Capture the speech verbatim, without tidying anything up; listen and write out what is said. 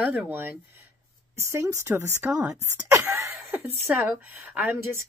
Other one seems to have ensconced. So I'm just